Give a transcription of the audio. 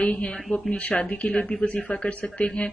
हैं वो अपनी शादी के लिए भी वजीफ़ा कर सकते हैं।